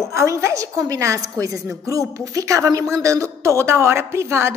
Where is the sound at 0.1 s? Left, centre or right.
Right.